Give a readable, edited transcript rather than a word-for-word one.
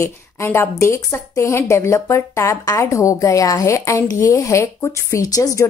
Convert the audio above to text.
And आप देख सकते हैं developer tab add हो गया है। एंड ये है कुछ फीचर्स जो